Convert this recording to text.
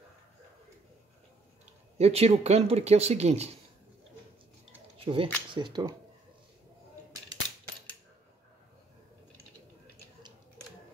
Eu tiro o cano porque é o seguinte. Deixa eu ver, acertou.